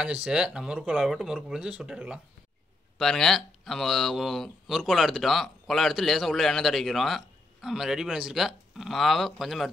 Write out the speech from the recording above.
காஞ்சிருச்சு. நம்ம முறுக்கு குழா போட்டு முறுக்கு புழிஞ்சு சுட்டு எடுக்கலாம். பாருங்கள், நம்ம முறுக்கு குழா எடுத்துட்டோம். குழா எடுத்து லேசாக உள்ளே எண்ணெய் தடவிக்கிறோம். நம்ம ரெடி பண்ணி வச்சுருக்க மாவை கொஞ்சமாக எடுத்து.